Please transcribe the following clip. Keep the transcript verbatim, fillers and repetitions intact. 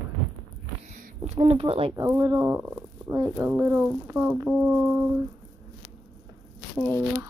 I'm just gonna put like a little, like a little bubble saying.